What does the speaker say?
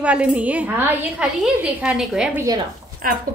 वाले नहीं है। हाँ ये खाली है, दिखाने को है भैया, लाओ आपको।